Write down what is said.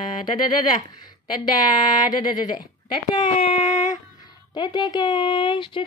Dadah, dadah. Dadah, dadah, dadah. Dadah. Dadah guys.